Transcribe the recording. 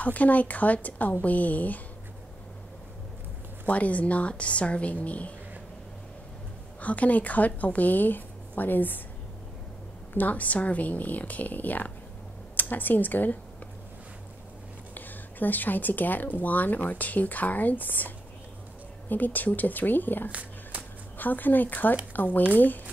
How can I cut away what is not serving me? How can I cut away what is not serving me? Okay, yeah, that seems good. So let's try to get one or two cards, maybe 2 to 3, yeah. How can I cut away